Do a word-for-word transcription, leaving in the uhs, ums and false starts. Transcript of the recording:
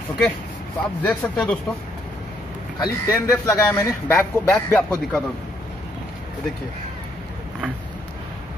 Okay, तो आप देख सकते हो दोस्तों, खाली टेन रेप्स लगाया मैंने। बैक को बैक भी आपको दिखाता हूँ, तो देखिए।